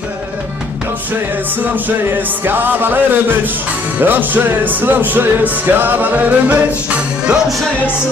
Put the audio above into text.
Dobrze jest kawalerem być. Dobrze jest kawalerem być. Dobrze jest.